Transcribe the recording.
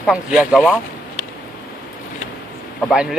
Anfang sehr sauer, aber eine